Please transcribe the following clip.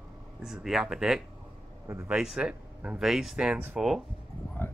This is the upper deck with the V set, and V stands for Quiet.